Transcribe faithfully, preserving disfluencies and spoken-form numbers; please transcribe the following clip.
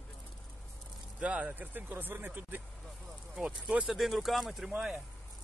Да, картинку розверни туди. От, хтось один руками тримає.